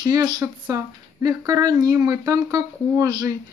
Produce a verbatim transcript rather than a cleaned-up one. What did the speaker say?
Чешется, легкоранимый, тонкокожий.